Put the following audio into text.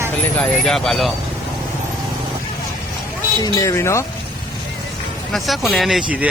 ကလစ်က ယောက်ျားပါလို့ ရှိနေပြီနော်။ 27 ရက်နေ့ ရှိသေး။